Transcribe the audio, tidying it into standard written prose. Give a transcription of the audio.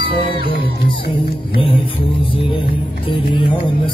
दर्द से महफूज रहे तेरी आन।